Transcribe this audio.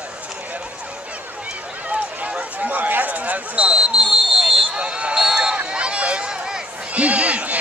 Come on, Gaskins, good job.